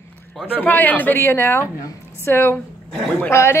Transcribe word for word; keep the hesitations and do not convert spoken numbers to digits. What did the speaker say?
So probably end the video now. So, We might have